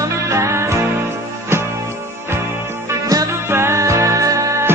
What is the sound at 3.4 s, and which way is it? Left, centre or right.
Music, right.